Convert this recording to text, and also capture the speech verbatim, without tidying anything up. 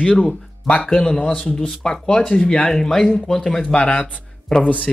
Giro bacana nosso dos pacotes de viagem mais em conta e mais baratos para você.